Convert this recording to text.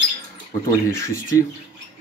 В итоге из 6.